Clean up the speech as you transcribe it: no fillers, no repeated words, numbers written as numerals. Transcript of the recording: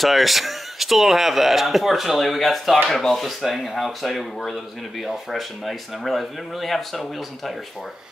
Tires. Still don't have that. Yeah, unfortunately, we got to talking about this thing and how excited we were that it was going to be all fresh and nice, and then realized we didn't really have a set of wheels and tires for it.